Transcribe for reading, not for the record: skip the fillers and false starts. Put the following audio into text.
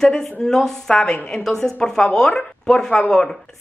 Ustedes no saben. Entonces, por favor, por favor,